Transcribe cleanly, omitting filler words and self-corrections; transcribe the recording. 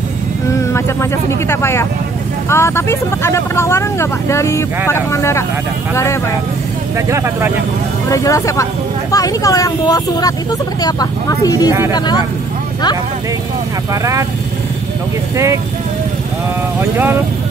Macet-macet sedikit ya Pak ya. Tapi sempat ada perlawanan nggak Pak dari para pengendara? Nggak ada. Nggak ada ya Pak ya? Sudah jelas aturannya. Udah jelas ya Pak. Pak, ini kalau yang bawa surat itu seperti apa? Masih diizinkan lewat? Hah? Yang penting aparat, logistik, ojol.